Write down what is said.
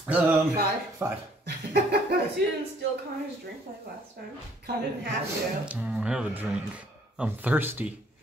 Five. Five. At least you didn't steal Connor's drink like last time. Connor didn't have to. I don't have a drink. I'm thirsty.